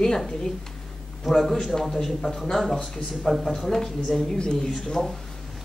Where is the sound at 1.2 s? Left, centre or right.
Centre.